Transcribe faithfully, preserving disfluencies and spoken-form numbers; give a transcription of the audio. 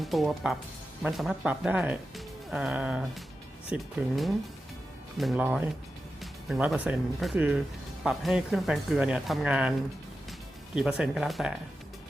ตัวปรับมันสามารถปรับได้ สิบถึง หนึ่งร้อย หนึ่งร้อยเปอร์เซ็นต์ก็คือปรับให้เครื่องแปลงเกลือเนี่ยทำงาน กี่เปอร์เซ็นต์ก็แล้วแต่